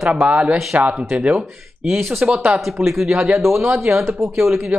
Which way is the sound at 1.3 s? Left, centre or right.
Centre.